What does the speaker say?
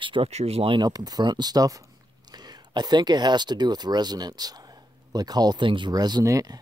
Structures line up at the front and stuff. I think it has to do with resonance, like how things resonate.